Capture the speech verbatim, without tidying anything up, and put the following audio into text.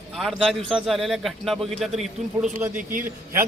आठ दहा दिवसात झालेल्या घटना बघितल्या तर इथून पुढे सुद्धा देखील ह्या.